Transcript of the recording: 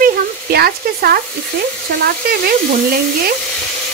हम प्याज के साथ इसे चलाते हुए भून लेंगे।